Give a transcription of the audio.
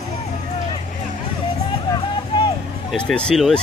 Este sí lo es.